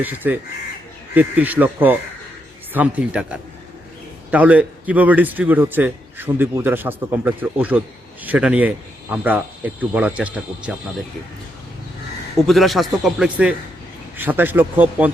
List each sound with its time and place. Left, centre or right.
0.0 s a man's voice: centre
12.4 s a man's voice: centre